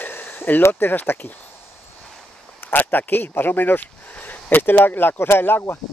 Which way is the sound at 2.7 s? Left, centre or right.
Left.